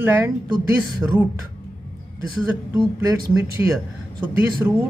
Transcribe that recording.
Line to this root. This is a two plates meet here. So this root.